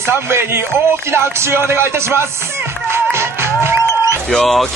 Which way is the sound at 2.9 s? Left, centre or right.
Right.